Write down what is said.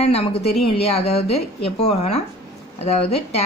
நமக்கு தெரியும் இல்லையா? அதாவது எப்போ வேணால், அதாவது.